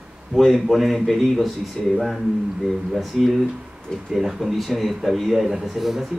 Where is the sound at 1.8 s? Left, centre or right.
Centre.